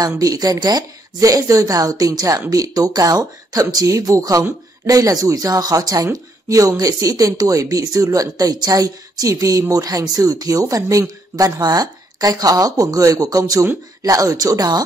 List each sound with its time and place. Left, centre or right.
0.0 s speech: right